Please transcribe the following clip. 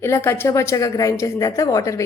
ఇలా కచ్చాబచ్చాగా గ్రైండ్ చేసిన తర్వాత వాటర్.